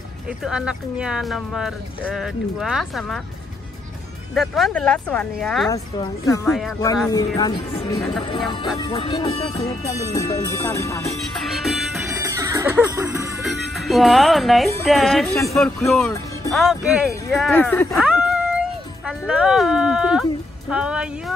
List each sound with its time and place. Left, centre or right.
0.4 s speech: centre
4.3 s speech: centre
11.4 s music: centre
12.1 s music: centre
13.4 s music: centre
14.9 s speech: centre